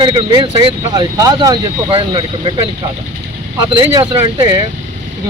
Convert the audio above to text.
ఇక్కడ మెయిన్ సయ్యద్ ఖాజా అని చెప్పి ఒక ఆయన ఉన్నాడు ఇక్కడ, మెకానిక్ ఖాజా. అతను ఏం చేస్తున్నాడంటే